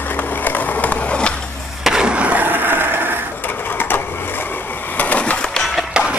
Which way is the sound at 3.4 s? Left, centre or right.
Left.